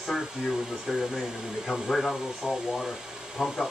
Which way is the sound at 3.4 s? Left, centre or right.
Centre.